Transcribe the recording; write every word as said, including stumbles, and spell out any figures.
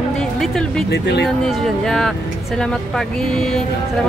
Little bit Little Indonesian, ya. Selamat pagi, selamat.